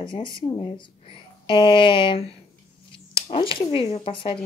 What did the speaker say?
Assim mesmo. Onde que vive o passarinho?